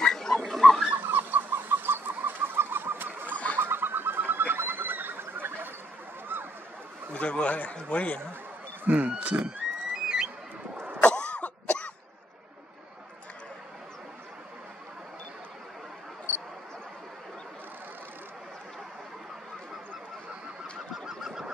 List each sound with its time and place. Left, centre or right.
0.0 s dog: centre
0.9 s chicken: right
3.5 s a sound: right
6.3 s goose: right
7.1 s speech: left
8.8 s speech: right
10.0 s a sound: centre
11.0 s cough: left
20.9 s goose: centre